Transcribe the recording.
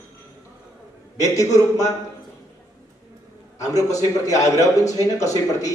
व्यक्तिको रूपमा हाम्रो कसैप्रति आग्रह पनि छैन, कसैप्रति।